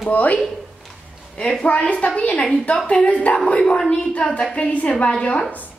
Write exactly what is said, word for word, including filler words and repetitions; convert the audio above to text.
Boy, el cual está muy enanito, pero está muy bonito. Hasta acá dice Bayons.